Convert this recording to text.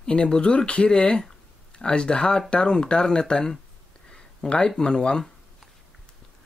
इने बुजुर्ग खीरे अजदहा टरुम टरनेतन गायब मनुवम।